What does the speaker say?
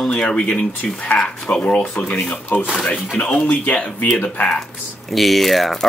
Only are we getting 2 packs, but we're also getting a poster that you can only get via the packs. Yeah.